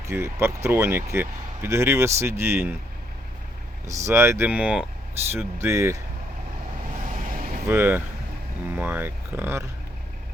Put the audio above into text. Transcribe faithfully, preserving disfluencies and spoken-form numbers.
Парктроніки, підігріви сидінь. Зайдемо сюди в My Car.